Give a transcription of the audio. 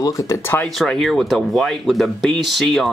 Look at the tights right here with the white, with the BC on.